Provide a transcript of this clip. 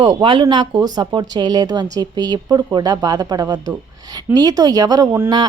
వాళ్ళు నాకు సపోర్ట్ చేయలేదు అని చెప్పి ఎప్పుడు కూడా బాధపడవద్దు. నీతో ఎవరు ఉన్నా